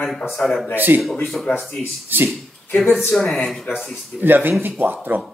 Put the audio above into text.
Di passare a Blender, Sì. Ho visto Plasticity. Sì. Che versione è di Plasticity? La 24.